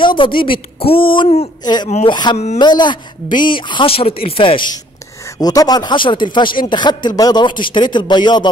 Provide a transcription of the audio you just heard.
البياضة دي بتكون محملة بحشرة الفاش. وطبعا حشرة الفاش انت خدت البياضة، رحت اشتريت البياضة.